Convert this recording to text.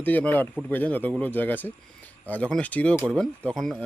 আপনারা আউটপুট পেয়ে যান যতগুলো জ্যাক আছে। আর যখন স্টিরিও করবেন তখন।